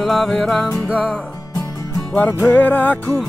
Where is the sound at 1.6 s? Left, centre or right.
Left.